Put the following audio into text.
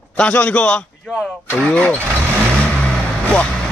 Langsung niku. Iya. Iya. Wah.